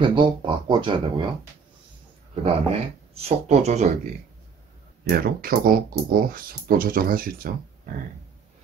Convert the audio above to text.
팬도 바꿔줘야 되고요. 그 다음에 속도 조절기, 얘로 켜고 끄고 속도 조절할 수 있죠. 네.